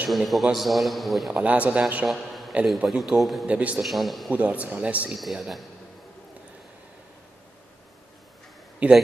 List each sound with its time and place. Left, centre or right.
0.1 s a man's voice: centre
1.3 s a man's voice: centre
3.4 s speech: centre
3.8 s a man's voice: centre
4.3 s speech: right
5.1 s a man's voice: centre
8.8 s speech: right